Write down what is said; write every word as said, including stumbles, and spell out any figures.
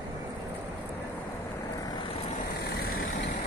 (no speech)